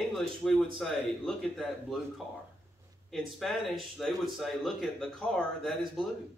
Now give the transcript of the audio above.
English, we would say, look at that blue car. In Spanish, they would say, look at the car that is blue.